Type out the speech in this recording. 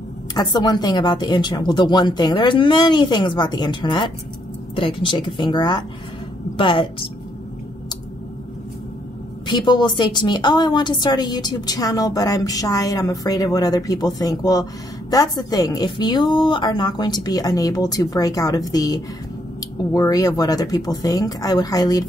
That's the one thing about the internet. Well, the one thing, there's many things about the internet that I can shake a finger at, but people will say to me, oh, I want to start a YouTube channel, but I'm shy and I'm afraid of what other people think. Well, that's the thing. If you are not going to be unable to break out of the worry of what other people think, I would highly